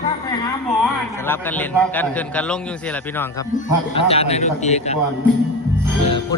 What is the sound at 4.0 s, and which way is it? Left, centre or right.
A man's voice, centre.